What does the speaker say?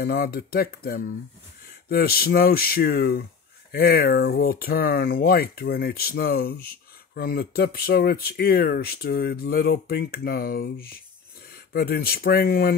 Cannot detect them. The snowshoe hare will turn white when it snows, from the tips of its ears to its little pink nose. But in spring, when